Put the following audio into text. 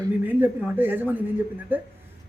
మేము ఏం చెప్పినామంటే, యాజమాన్యం ఏం చెప్పిందంటే,